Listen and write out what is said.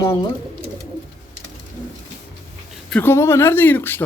Dumanlı. Fiko Baba nerede yeni kuşlar?